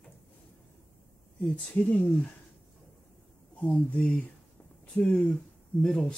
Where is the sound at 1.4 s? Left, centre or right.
Left.